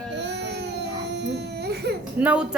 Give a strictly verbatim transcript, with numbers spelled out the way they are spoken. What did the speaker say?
No.